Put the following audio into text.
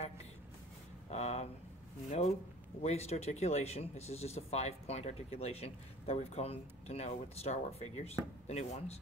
No waist articulation. This is just a 5-point articulation that we've come to know with the Star Wars figures, the new ones.